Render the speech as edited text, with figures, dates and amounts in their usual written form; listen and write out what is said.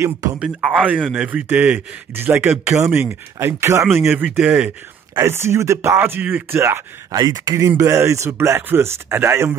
Am pumping iron every day. It is like I'm coming. I'm coming every day. I see you at the party, Richter. I eat green berries for breakfast, and I am